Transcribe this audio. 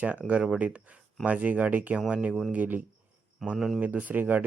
गडबडीत माझी गाडी केव्हा निघून गेली. म्हणून मी दुसरी गाडी.